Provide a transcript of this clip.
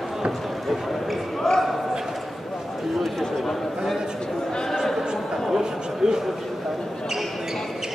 Już.